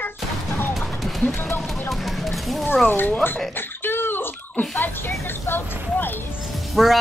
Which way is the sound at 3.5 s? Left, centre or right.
Left.